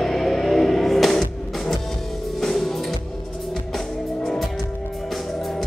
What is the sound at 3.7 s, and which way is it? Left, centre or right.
Music, centre.